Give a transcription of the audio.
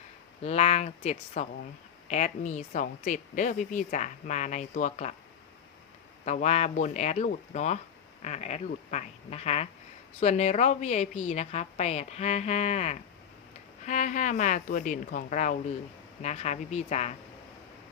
ล่าง 72 แอดมี 27 เด้อพี่ๆจ๋ามาในตัวกลับ แต่ว่าบนแอดหลุดเนาะแอดหลุดไปนะคะ ส่วนในรอบ VIP นะคะ 855 55 มาตัวเด่นของเราเลยนะคะพี่ๆจ๋า